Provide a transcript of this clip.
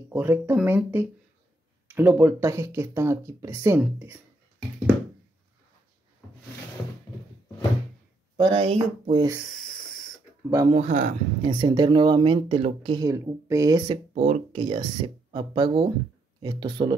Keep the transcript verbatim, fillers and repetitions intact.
Correctamente los voltajes que están aquí presentes. Para ello, pues vamos a encender nuevamente lo que es el U P S porque ya se apagó. Esto solo